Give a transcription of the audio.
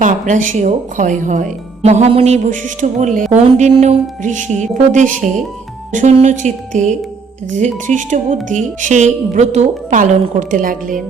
পাপরাশিও ক্ষয় হয়। মহামুনি বশিষ্ঠ বললেন, কৌণ্ডিন্য ঋষির উপদেশে প্রসন্ন চিত্তে ধৃষ্টবুদ্ধি সেই ব্রত পালন করতে লাগলেন।